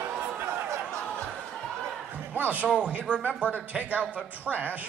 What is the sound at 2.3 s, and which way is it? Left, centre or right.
Speech, right.